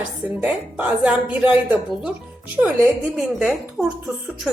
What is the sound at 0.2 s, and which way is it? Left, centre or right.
Music, right.